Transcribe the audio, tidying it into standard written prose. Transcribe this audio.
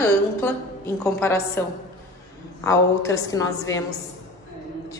Ampla em comparação a outras que nós vemos.